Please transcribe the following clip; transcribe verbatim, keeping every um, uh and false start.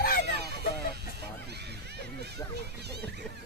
Kenapa? Padu.